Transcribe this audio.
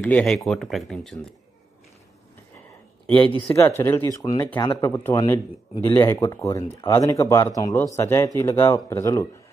Delhi high court ప్రకటించింది. ఈ దిశగా చర్యలు తీసుకుని కేంద్ర ప్రభుత్వాన్ని ఢిల్లీ హైకోర్టు కోరింది. ఆధునిక భారతంలో సజాతీయులుగా ప్రజలు